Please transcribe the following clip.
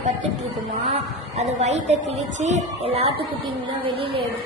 பத்துட்டு இருக்குமா. அது வயித்தை கிழிச்சு எல்லா ஆட்டுக்குட்டிங்களும் வெளியில எடுத்து.